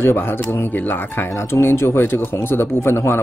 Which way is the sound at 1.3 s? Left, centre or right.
Left.